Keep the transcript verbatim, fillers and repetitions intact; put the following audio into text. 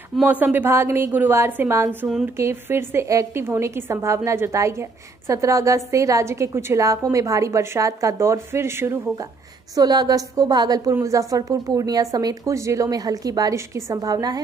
मौसम विभाग ने गुरुवार से मानसून के फिर से एक्टिव होने की संभावना जताई है। सत्रह अगस्त से राज्य के कुछ इलाकों में भारी बरसात का दौर फिर शुरू होगा। सोलह अगस्त को भागलपुर, मुजफ्फरपुर, पूर्णिया समेत कुछ जिलों में हल्की बारिश की संभावना है।